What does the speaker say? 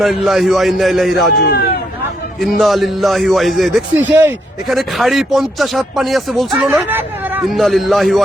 লিল্লাহি ওয়া ইন্না ইলাইহি রাজিউন। ইন্না লিল্লাহি ওয়া ইন্না। দেখছিস এই এখানে খাড়ি 50 হাত পানি আছে বলছিল না? ইন্না লিল্লাহি ওয়া।